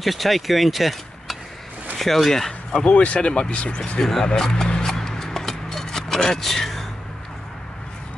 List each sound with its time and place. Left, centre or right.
0.0 s speech: centre
2.8 s speech: left
4.0 s speech: centre
4.8 s a sound: centre